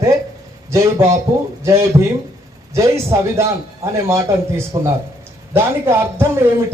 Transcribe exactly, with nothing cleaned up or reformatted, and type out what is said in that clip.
జై బాపు, జై భీమ్, జై సంవిధాన్ అనే మాటను తీసుకున్నారు. దానికి అర్థం ఏమిటి?